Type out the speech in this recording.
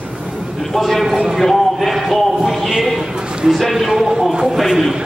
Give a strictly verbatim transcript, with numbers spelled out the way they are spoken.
Le troisième concurrent, Bertrand Boudier, des Agneaux en compagnie.